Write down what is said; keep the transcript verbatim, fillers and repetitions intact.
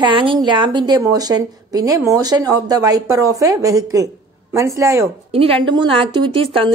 ഹാങ്ങിങ് ലാമ്പിന്റെ മോഷൻ, പിന്നെ motion of the wiper of a vehicle. മനസ്സിലായോ? ഇനി രണ്ട് മൂന്ന് ആക്ടിവിറ്റീസ് തന്നു.